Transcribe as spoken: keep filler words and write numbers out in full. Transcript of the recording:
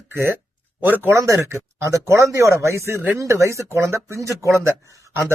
ஒரு குழந்தை இருக்கு. அந்த குழந்தையோட வயசு ரெண்டு வயசு குழந்தை, பிஞ்சு குழந்தை. அந்த.